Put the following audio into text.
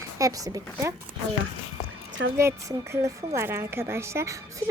Hepsi bitti. Allah. Tabletin kılıfı var arkadaşlar.